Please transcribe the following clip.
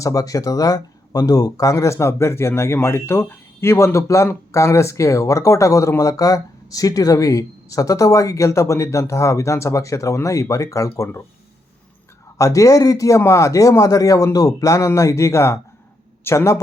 ವಿಧಾನಸಭಾ ಕ್ಷೇತ್ರದ ಒಂದು ಕಾಂಗ್ರೆಸ್ನ ಅಭ್ಯರ್ಥಿಯನ್ನಾಗಿ ಮಾಡಿತ್ತು. ಈ ಒಂದು ಪ್ಲಾನ್ ಕಾಂಗ್ರೆಸ್ಗೆ ವರ್ಕೌಟ್ ಆಗೋದ್ರ ಮೂಲಕ ಸಿ.ಟಿ. ರವಿ ಸತತವಾಗಿ ಗೆಲ್ತಾ ಬಂದಿದ್ದಂತಹ ವಿಧಾನಸಭಾ ಕ್ಷೇತ್ರವನ್ನು ಈ ಬಾರಿ ಕಳ್ಕೊಂಡ್ರು. ಅದೇ ಮಾದರಿಯ ಒಂದು ಪ್ಲಾನನ್ನು ಇದೀಗ.